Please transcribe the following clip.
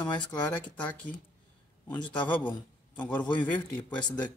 Mais clara é que tá aqui onde estava bom. Então agora eu vou inverter, pôr essa daqui.